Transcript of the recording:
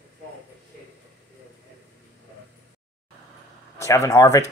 Kevin Harvick